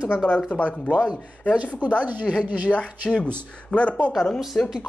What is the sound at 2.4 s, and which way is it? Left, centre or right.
Speech, right.